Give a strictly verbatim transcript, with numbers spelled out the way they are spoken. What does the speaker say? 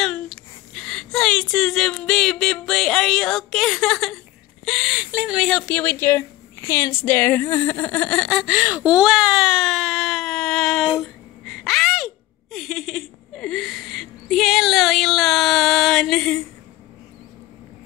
Hi, Susan, baby boy. Are you okay? Let me help you with your hands there. Wow! Ay! Hello, Elon.